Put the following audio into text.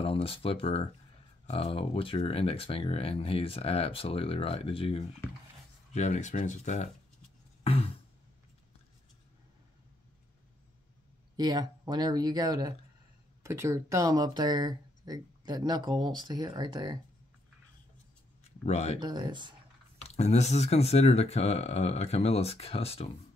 On this flipper with your index finger, and he's absolutely right. Did you have any experience with that? Yeah, whenever you go to put your thumb up there, that knuckle wants to hit right there. Right. It does. And this is considered a Camillus custom.